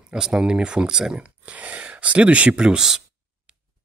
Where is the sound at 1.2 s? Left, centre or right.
Right.